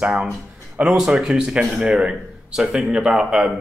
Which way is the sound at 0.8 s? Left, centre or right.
Centre.